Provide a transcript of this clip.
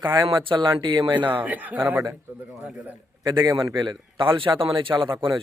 కాయ మచ్చలు లాంటివి ఏమైనా కనపడ్డా? పెద్దగా ఏమనిపించలేదు. తాలు శాతం అనేది చాలా తక్కువనే.